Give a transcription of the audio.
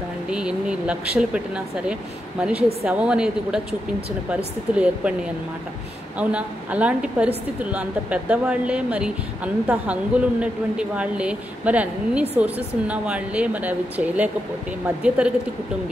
అండి, ఎన్ని లక్షలు పెట్టినా సరే మనిషి శవం అనేది కూడా చూపించిన పరిస్థితులు ఏర్పడినాయి అన్నమాట. అవునా? అలాంటి పరిస్థితుల్లో అంత పెద్దవాళ్లే, మరి అంత హంగులు ఉన్నటువంటి వాళ్ళే, మరి అన్ని సోర్సెస్ ఉన్న వాళ్ళే మరి అవి చేయలేకపోతే మధ్యతరగతి కుటుంబీకులు.